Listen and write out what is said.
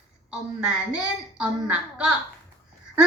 엄마는 엄마 거.